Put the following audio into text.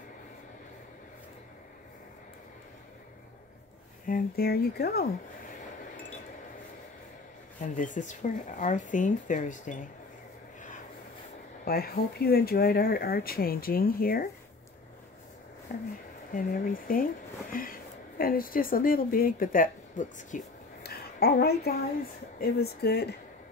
And there you go. And this is for our Theme Thursday. Well, I hope you enjoyed our changing here and everything. And it's just a little big, but that looks cute. All right, guys, it was good.